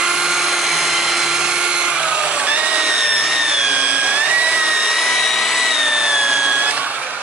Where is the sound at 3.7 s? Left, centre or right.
Right.